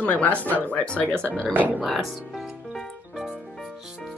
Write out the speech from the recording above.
My last leather wipe, so I guess I better make it last.